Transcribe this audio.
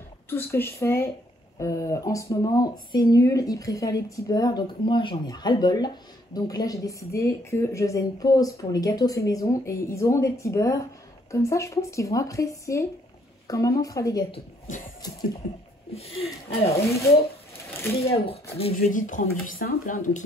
Tout ce que je fais en ce moment, c'est nul. Ils préfèrent les petits beurres. Donc moi, j'en ai ras-le-bol. Donc là, j'ai décidé que je faisais une pause pour les gâteaux faits maison et ils auront des petits beurres. Comme ça, je pense qu'ils vont apprécier quand maman fera des gâteaux. Alors, au niveau des yaourts, donc je lui ai dit de prendre du simple, hein, donc.